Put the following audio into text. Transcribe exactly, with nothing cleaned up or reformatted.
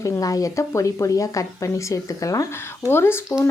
வெங்காயத்தை பொடி பொடியாக கட் பண்ணி சேர்த்துக்கலாம். ஒரு ஸ்பூன்.